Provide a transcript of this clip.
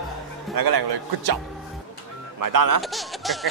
大家靚女，good job，埋單啦！